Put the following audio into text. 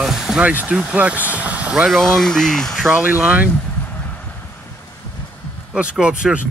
Nice duplex right on the trolley line. Let's go upstairs and